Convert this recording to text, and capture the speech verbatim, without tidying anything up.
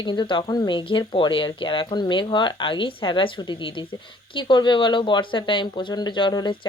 কিন্তু তখন মেঘের পরে আর কি। আর এখন মেঘ হওয়ার আগেই স্যাররা ছুটি দিয়ে দিয়েছে। কী করবে বলো, বর্ষার টাইম, প্রচণ্ড জল হলে।